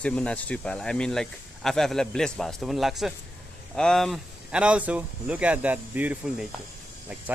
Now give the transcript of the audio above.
Monastery Pal. I mean, like, आफू आफूलाई bless भए जस्तो पनि लाग्छ। And also look at that beautiful nature, like.